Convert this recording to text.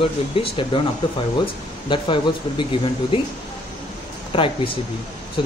Will be stepped down up to 5 volts. That 5 volts will be given to the track PCB. So